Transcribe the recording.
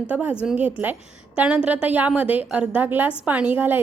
भाजून घेतलाय. त्यानंतर आता यामध्ये अर्धा ग्लास पाणी घालायचं.